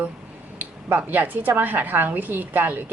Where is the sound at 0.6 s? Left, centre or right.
Right.